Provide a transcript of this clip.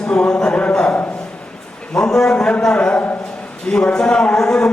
ಅಂತ ಹೇಳ್ತಾರೆ. ಮುಂದುವರೆದು ಹೇಳ್ತಾರೆ, ಈ ವಚನ ಓದಿದ.